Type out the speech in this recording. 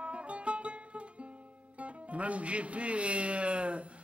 Même j'ai fait.